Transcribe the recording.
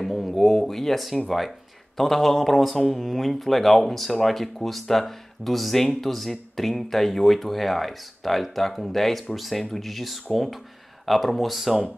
Go e assim vai. Então tá rolando uma promoção muito legal, um celular que custa R$ 238, tá? Ele tá com 10% de desconto. A promoção